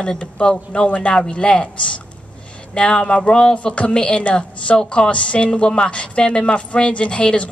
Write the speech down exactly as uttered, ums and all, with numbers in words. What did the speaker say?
Under the boat, knowing I relapse. Now am I wrong for committing a so-called sin with my family, my friends, and haters?